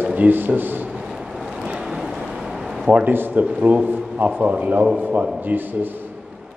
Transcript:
Jesus? What is the proof of our love for Jesus?